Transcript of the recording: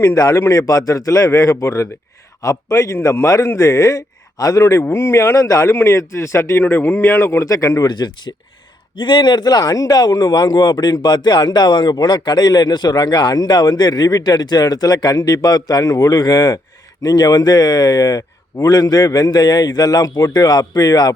இந்த அலுமினிய பாத்திரத்தில் வேக போடுறது. அப்போ இந்த மருந்து அதனுடைய உண்மையான அந்த அலுமினிய சட்டியினுடைய உண்மையான குணத்தை கண்டுபிடிச்சிருச்சு. இதே நேரத்தில் அண்டா ஒன்று வாங்குவோம் அப்படின்னு பார்த்து அண்டா வாங்க போனால் கடையில் என்ன சொல்கிறாங்க, அண்டா வந்து ரிவிட் அடித்த இடத்துல கண்டிப்பாக தன் ஒழுகும், நீங்கள் வந்து உளுந்து வெந்தயம் இதெல்லாம் போட்டு அப்பி.